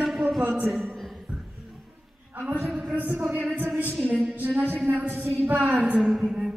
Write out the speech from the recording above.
Kłopoty. A może po prostu powiemy, co myślimy, że naszych nauczycieli bardzo lubimy.